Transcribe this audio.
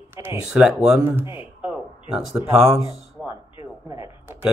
You select one, that's the pass. Go.